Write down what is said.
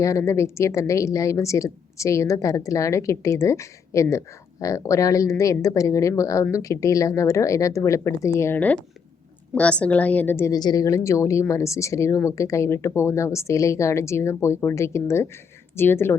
ഞാനെന്ന വ്യക്തിയെ തന്നെ ഇല്ലായ്മ ചെയ്യുന്ന തരത്തിലാണ് കിട്ടിയത് എന്ന്. ഒരാളിൽ നിന്ന് എന്ത് പരിഗണനയും ഒന്നും കിട്ടിയില്ല എന്നവർ അതിനകത്ത് വെളിപ്പെടുത്തുകയാണ്. മാസങ്ങളായി എൻ്റെ ദിനചര്യകളും ജോലിയും മനസ്സും ശരീരവുമൊക്കെ കൈവിട്ടു പോകുന്ന അവസ്ഥയിലേക്കാണ് ജീവിതം പോയിക്കൊണ്ടിരിക്കുന്നത്. ജീവിതത്തിൽ.